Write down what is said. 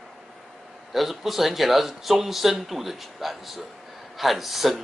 但是不是很浅蓝，是中深度的蓝色和深。